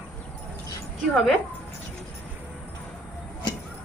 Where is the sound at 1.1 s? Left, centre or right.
Centre.